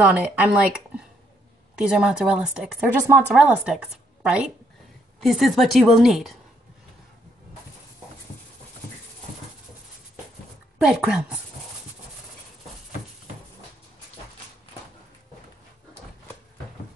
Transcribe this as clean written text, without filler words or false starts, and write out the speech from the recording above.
On it. I'm like, these are mozzarella sticks. They're just mozzarella sticks, right? This is what you will need. Breadcrumbs.